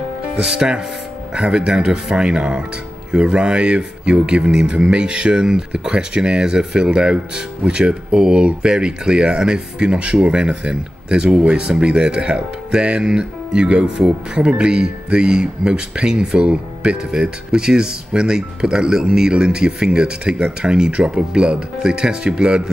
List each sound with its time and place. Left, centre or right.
0.4 s speech: right